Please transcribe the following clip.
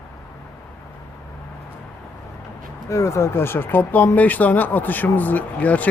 Evet arkadaşlar, toplam 5 tane atışımızı gerçekleştirdik.